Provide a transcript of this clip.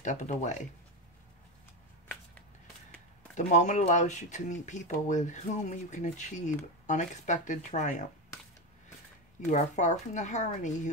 Step of the way. The moment allows you to meet people with whom you can achieve unexpected triumph. You are far from the harmony you